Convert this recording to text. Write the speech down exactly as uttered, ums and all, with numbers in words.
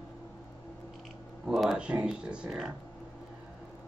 Well, I changed his hair.